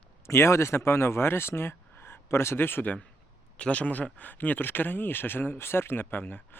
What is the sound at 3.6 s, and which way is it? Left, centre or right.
Speech, left.